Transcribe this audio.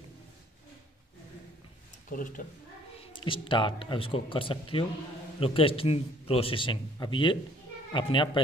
करो स्टार्ट। अब इसको कर सकते हो request in processing. अब ये अपने आप।